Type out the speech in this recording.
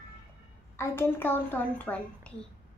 I can count on 20.